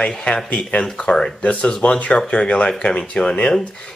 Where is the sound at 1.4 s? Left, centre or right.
Left.